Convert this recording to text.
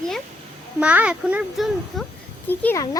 মা এখনো পর্যন্ত কি কি রান্না।